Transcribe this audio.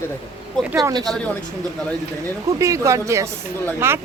দেখেন, এটা অনেক কালারই অনেক সুন্দর কালার। এই যে দেখেন, এরকম খুবই গর্জিয়াস। সুন্দর লাগে।